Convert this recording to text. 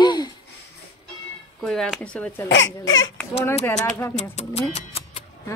कोई बात नहीं, सुबह चलेंगे जल्दी। सोना तो रात नहीं सोने।